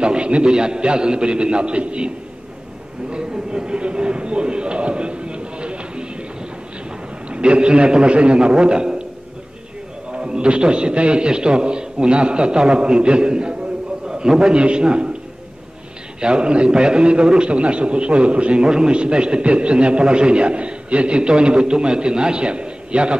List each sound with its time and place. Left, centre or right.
0.0 s a man's voice: right
7.2 s a man's voice: right
10.1 s a man's voice: right
16.2 s a man's voice: right